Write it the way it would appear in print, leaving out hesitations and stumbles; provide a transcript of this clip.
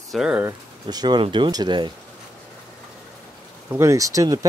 Sir, I'm sure what I'm doing today. I'm going to extend the